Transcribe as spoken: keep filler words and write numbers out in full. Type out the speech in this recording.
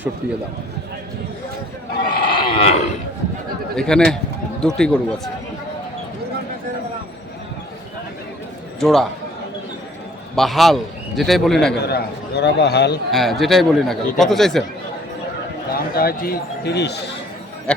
পঁয়ষট্টি দাম। এখানে দুটি গরু আছে, জোড়া বা হাল যেটাই বলি না কেন। জোড়া বা হাল। হ্যাঁ, যেটাই বলি না কেন। কত চাইছেন? দাম চাইছি তিরিশ। এক।